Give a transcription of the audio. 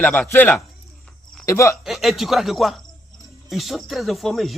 Là-bas, ceux-là. Et tu crois que quoi? Ils sont très informés.